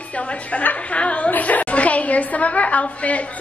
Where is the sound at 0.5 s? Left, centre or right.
Left.